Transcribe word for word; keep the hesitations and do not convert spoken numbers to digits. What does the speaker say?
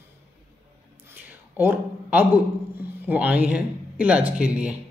और अब वो आई हैं इलाज के लिए।